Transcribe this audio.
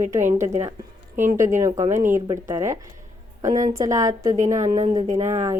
ಬಿಟ್ಟು 8 ದಿನ, 8 ದಿನಕ್ಕೊಮ್ಮೆ ನೀರು ಬಿಡ್ತಾರೆ. ಒಂದೊಂದು ಸಲ 10 ದಿನ, 11 ದಿನ.